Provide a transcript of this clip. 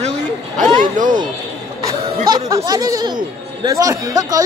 Really? I didn't know. We go to the same school. That's